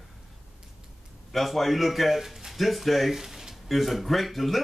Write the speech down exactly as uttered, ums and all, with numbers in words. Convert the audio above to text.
That's why you look at this day is a great deliverance.